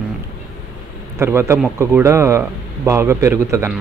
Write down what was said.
తర్వాత మొక్క కూడా బాగా పెరుగుతుంది.